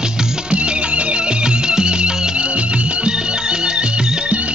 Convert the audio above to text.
(no speech)